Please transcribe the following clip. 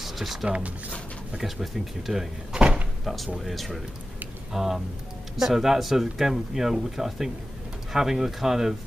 Just I guess we're thinking of doing it. That's all it is really. So again, you know, I think having the kind of